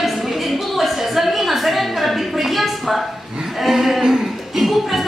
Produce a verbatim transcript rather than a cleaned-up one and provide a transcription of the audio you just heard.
Відбулося заміна директора підприємства е, і був призначений.